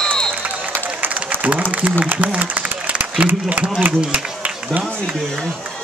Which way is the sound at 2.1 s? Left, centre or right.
Right.